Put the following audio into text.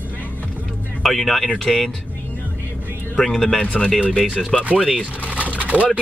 Are you not entertained? Bringing the ments on a daily basis. But for these, a lot of